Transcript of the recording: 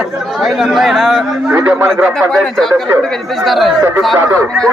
विद्यमान ग्रामपंचायत सदस्य संदीप जाधव.